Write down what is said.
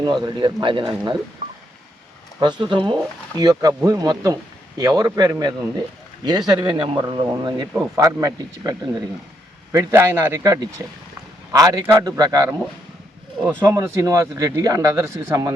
శ్రీనివాసరెడ్డి గారు మాదిని అంటున్నారు. ప్రస్తుతము ఈ యొక్క భూమి మొత్తం ఎవరి పేరు మీద ఉంది, ఏ సర్వే నెంబర్లో ఉందని చెప్పి ఒక ఫార్మాట్ ఇచ్చి పెట్టడం జరిగింది. పెడితే ఆయన ఆ రికార్డు ఇచ్చారు. ఆ రికార్డు ప్రకారము సోమన శ్రీనివాసరెడ్డికి అండ్ అదర్స్కి సంబంధించి.